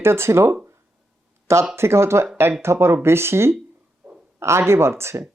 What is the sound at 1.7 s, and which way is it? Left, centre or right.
Speech, right.